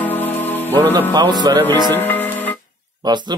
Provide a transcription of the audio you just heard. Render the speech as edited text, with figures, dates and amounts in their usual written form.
Bu arada pause verebilirsin. Bastım.